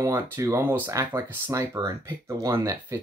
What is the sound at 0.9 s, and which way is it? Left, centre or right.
Speech, right.